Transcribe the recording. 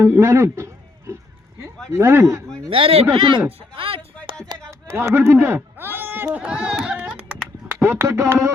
Married, married. Married. দুটো ছেলে, girlfriend তিনটে। প্রত্যেককে অনুরোধ।